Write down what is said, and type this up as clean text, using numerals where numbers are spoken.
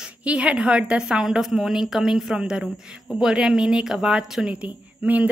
He had heard the sound of moaning coming from the room. वो बोल रहे हैं मैंने एक आवाज़ सुनी थी।